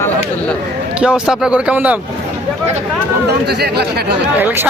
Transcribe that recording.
কি অবস্থা আপনার গরু, কেমন দাম? দাম 1,60,000। 1 লাখ।